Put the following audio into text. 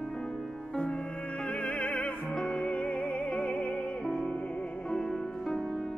Et vous.